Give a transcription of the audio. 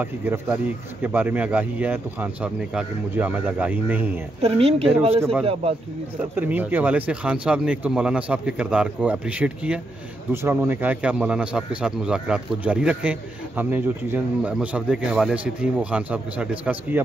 की गिरफ्तारी के बारे में आगाही है, तो खान साहब ने कहा कि मुझे आमद आगाही नहीं है। तरमीम के हवाले से क्या बात हुई? सर, तरमीम के हवाले से खान साहब ने एक तो मौलाना साहब के किरदार को अप्रिशिएट किया, दूसरा उन्होंने कहा कि आप मौलाना साहब के साथ मुज़ाकरात को जारी रखें। हमने जो चीज़ें मुसवदे के हवाले से थी वो खान साहब के साथ डिस्कस किया।